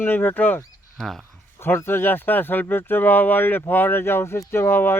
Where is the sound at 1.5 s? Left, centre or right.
Left.